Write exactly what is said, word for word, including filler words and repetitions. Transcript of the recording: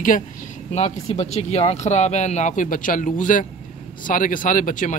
ठीक है, ना किसी बच्चे की आंख ख़राब है, ना कोई बच्चा लूज़ है, सारे के सारे बच्चे।